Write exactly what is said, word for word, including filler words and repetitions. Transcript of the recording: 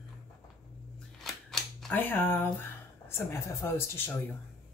I have some F F Os to show you.